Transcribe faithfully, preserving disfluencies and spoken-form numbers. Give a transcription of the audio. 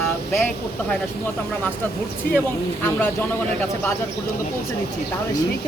ব্যয় করতে হয় না, শুধুমাত্র আমরা মাছটা ধরছি এবং আমরা জনগণের কাছে বাজার পর্যন্ত পৌঁছে দিচ্ছি। তাহলে সেই।